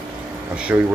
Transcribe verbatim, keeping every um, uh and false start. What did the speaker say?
I'll show you where.